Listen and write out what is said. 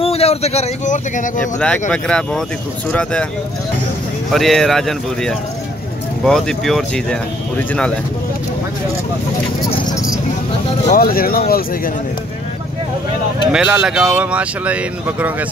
ये ब्लैक बकरा बहुत ही खूबसूरत है और ये राजनपुरी है, बहुत ही प्योर चीज़ है, ओरिजिनल है। मेला लगा हुआ है माशाल्लाह इन बकरों के।